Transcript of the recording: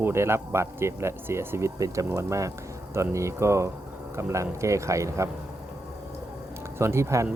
ได้รับบาดเจ็บและเสียชีวิตเป็นจำนวนมาก ตอนนี้ก็กำลังแก้ไขนะครับ ส่วนที่ผ่าน